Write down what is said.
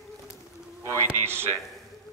Poi disse: